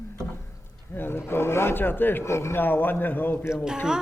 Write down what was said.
Ale pomarańcza też pochniała, nie chłopie mu.